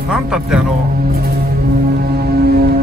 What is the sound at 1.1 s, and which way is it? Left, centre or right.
Music, right.